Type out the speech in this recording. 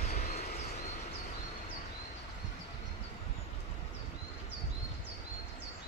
(no speech)